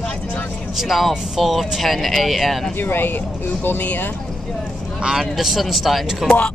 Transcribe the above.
It's now 4:10 a.m. You're right, Oogle meter. And the sun's starting to come up.